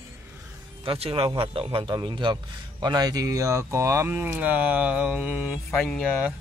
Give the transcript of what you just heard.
Các chức năng hoạt động hoàn toàn bình thường. Con này thì có phanh.